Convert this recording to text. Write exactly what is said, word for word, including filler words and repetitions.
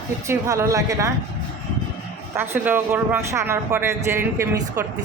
কিছুই ভালো লাগে না। তা আসলে গরুর মাংস আনার পরে জেরিনকে মিস করতেছি।